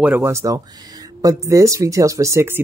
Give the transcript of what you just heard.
What it was though. But this retails for 60.